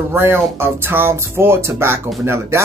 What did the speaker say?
Realm of Tom Ford Tobacco Vanilla.